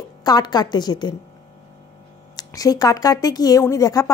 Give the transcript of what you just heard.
কাঠ কাটতে যেতেন। সেই কাঠ কাটতে গিয়ে উনি দেখা